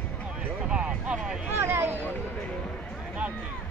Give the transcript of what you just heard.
Chaval, vamos aí. Ahora aí. Penalti.